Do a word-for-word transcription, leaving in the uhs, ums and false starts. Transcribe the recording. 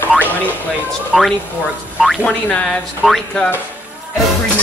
twenty plates, twenty forks, twenty knives, twenty cups, every